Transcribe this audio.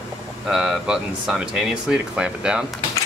Buttons simultaneously to clamp it down.